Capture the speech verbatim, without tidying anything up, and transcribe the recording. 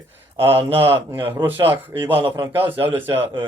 А на грошах Івана Франка з'являться е,